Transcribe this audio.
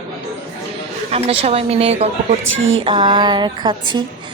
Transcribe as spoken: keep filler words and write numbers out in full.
আমরা সবাই মিলে গল্প করছি আর খাচ্ছি।